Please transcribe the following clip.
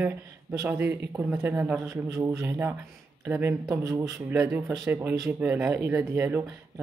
باش غادي يكون مثلا الراجل مجوج هنا la même temps مجوج في بلادو، فاش يبغي يجيب العائلة ديالو.